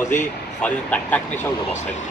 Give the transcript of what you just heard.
خالی تک تک می‌شه و لباس.